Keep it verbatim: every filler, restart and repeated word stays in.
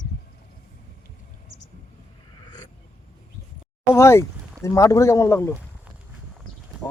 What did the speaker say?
ও ভাই, এই মাঠ ঘুরে কেমন লাগলো?